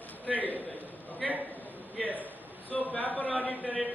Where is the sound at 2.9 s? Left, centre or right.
Left.